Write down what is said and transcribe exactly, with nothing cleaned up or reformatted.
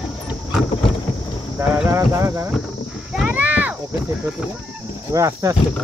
দাঁড়া দাঁড়া দাঁড়া দাঁড়া, ওকে সেট হতে দে। এবার আস্তে আস্তে।